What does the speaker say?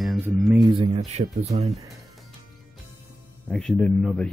Man's amazing at ship design. I actually didn't know that.